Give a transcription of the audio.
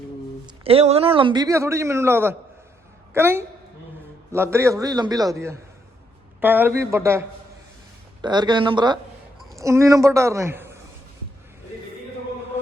ایہہ اوہدے نالوں لمبی وی آ تھوڑی جیہی مینوں لگدا، کہ نہیں؟ لگ رہی آ تھوڑی جیہی لمبی لگدی آ۔ ٹائر وی وڈا ہے۔ ٹائر کنے نمبر آ؟ 19 نمبر ٹائر نیں۔